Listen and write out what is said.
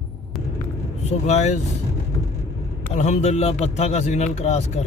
So guys अल्हम्दुलिल्लाह बत्था का signal cross कर।